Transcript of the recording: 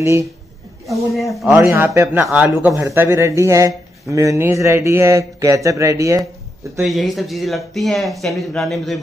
और यहाँ पे अपना आलू का भरता भी रेडी है, मेयोनीज रेडी है, केचप रेडी है। तो यही सब चीज़ें लगती हैं सैंडविच बनाने में। तो।